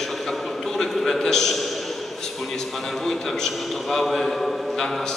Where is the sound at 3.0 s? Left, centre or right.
Centre.